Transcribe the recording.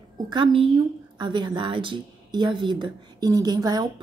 O caminho, a verdade e a vida. E ninguém vai ao